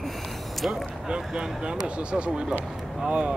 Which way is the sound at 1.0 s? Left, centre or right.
Centre.